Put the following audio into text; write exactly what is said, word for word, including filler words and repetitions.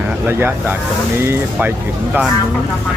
ระยะจากตรงนี้ไปถึงด้านนู้น